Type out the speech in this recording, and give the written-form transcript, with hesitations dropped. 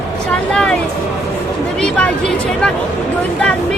Sallai, Nebi Baycı'yı çevirmen göndermiş.